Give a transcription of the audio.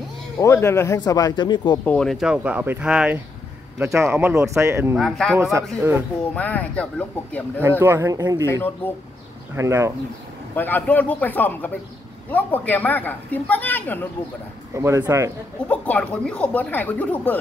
โอ้ นั่นแหละแฮ่งสบาย จะมีโกโปรเนี่ย เจ้าก็เอาไปถ่าย แล้วเจ้าเอามาโหลดใส่อัน บางโทรศัพท์ ว่าไปซื้อโกโปรมา เจ้าไปลงโปรแกรมเด้อ หันตัวแฮ่งดี ใส่โน้ตบุ๊ก หันแล้ว ข้อยเอาโน้ตบุ๊กไปซ่อมก็ไปลงโปรแกรมมากอะ ถิ่มปะงานอยู่โน้ตบุ๊กก็ได้ บ่ได้ใช้ อุปกรณ์ข้อยมีครบเบิด ให้ก็ยูทูบเบอร์